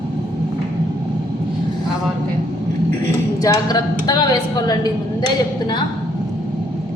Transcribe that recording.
ఆవాలకాయ జాగ్రత్తగా వేసుకోవాలండి, ముందే చెప్తున్నా.